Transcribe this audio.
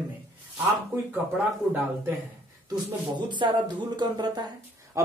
में आप कोई कपड़ा को डालते हैं तो उसमें बहुत सारा धूल कण रहता है। अब।